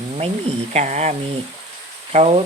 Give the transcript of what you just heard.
ไม่มีค่ะมี เขา